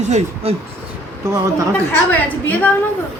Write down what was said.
ওই তোমার আবার তারা খারাপ হয়ে গেছে, বিয়ে দাও না তো।